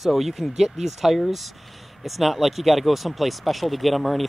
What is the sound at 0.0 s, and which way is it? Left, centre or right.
Speech, centre.